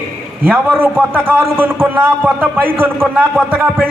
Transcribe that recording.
ఎవరు కొత్త కారు కొనుక్కున్నా, కొత్త బైక్ కొనుక్కున్నా, కొత్తగా పెళ్లి.